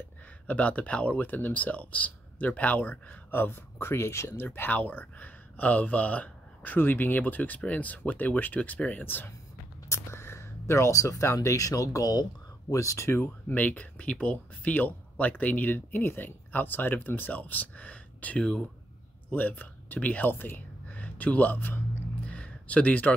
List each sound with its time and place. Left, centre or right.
0.5 s speech: left
9.8 s speech: left
22.3 s a sound: centre